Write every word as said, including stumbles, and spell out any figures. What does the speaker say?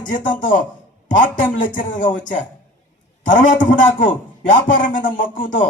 జీతంతో part time లెక్చరర్గా వచ్చా. తర్వాత నాకు వ్యాపారం మీద మక్కువతో.